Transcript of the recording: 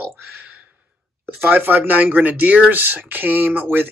The 559 Grenadiers came with